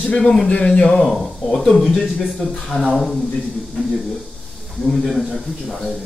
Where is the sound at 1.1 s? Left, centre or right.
Centre.